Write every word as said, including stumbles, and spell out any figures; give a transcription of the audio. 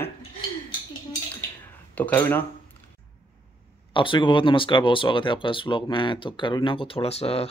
तो करुणा, आप सभी को बहुत नमस्कार, बहुत स्वागत है आपका इस व्लॉग में। तो करुणा को थोड़ा सा।